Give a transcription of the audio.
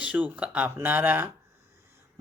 સુખ આપનારા.